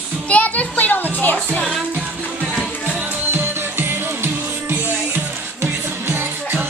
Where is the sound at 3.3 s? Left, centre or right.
Right.